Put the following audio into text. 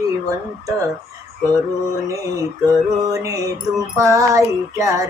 वंत करुणे करुणे तू पायीचार.